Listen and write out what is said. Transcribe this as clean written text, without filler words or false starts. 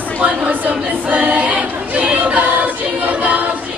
One horse open sleigh. Jingle bells, jingle bells.